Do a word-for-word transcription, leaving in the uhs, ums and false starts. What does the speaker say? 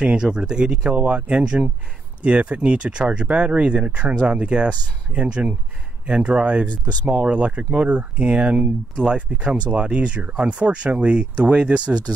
Change over to the eighty kilowatt engine. If it needs to charge a battery, then it turns on the gas engine and drives the smaller electric motor, and life becomes a lot easier. Unfortunately, the way this is designed,